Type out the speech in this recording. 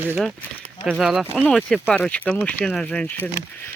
Да? Казала, ну оці парочка, мужчина, жінка.